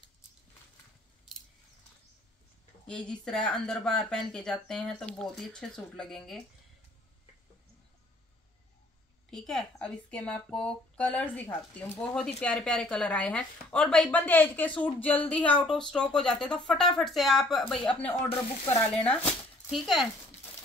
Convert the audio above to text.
ये जिस तरह अंदर बाहर पहन के जाते हैं तो बहुत ही अच्छे सूट लगेंगे, ठीक है। अब इसके मैं आपको कलर्स दिखाती हूँ, बहुत ही प्यारे प्यारे कलर आए हैं। और भाई बंदेज के सूट जल्दी ही out of stock हो जाते हैं, तो फटाफट से आप भाई अपने ऑर्डर बुक करा लेना, ठीक है।